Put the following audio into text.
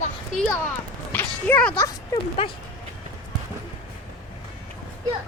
Başlıyor. Başlıyor dostum, baş.